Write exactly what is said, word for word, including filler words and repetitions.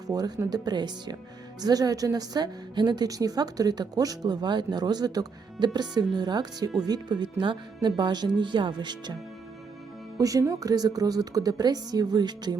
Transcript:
Хворих на депресію. Зважаючи на все, генетичні фактори також впливають на розвиток депресивної реакції у відповідь на небажані явища. У жінок ризик розвитку депресії вищий.